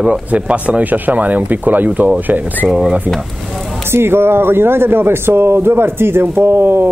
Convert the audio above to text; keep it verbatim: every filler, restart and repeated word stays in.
Però se passano i Shashamane è un piccolo aiuto, cioè, verso la finale. Sì, con, con gli United abbiamo perso due partite un po'